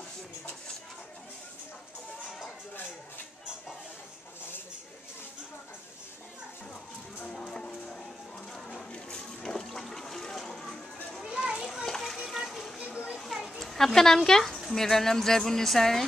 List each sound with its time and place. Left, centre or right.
7.3 s music: centre
8.6 s water: centre
11.2 s children playing: centre
11.7 s children playing: centre
12.9 s children playing: centre
13.2 s a child's voice: centre